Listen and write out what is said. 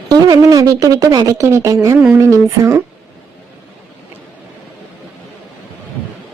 இது வந்து நான் விட்டு விட்டு வதக்கி விட்டேங்க 3 நிமிஷம்.